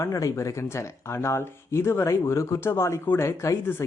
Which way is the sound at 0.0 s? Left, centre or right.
Left.